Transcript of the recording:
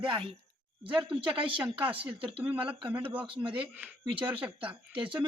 आहे. जर तुमच्या काही शंका असेल तर तुम्ही मला कमेंट बॉक्समध्ये विचारू शकता. त्याचं मी.